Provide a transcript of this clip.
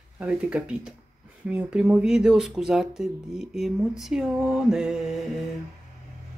Avete capito. Mio primo video, scusate di emozione.